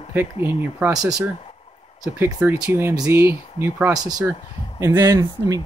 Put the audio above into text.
Pick in your processor. So pick 32MZ, new processor. And then let me